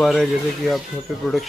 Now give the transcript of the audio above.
आ रहा है, जैसे कि आप यहाँ पे प्रोडक्शन।